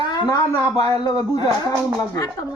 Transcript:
না না, ভাইয়ের লগে বুঝা কেমন লাগবে।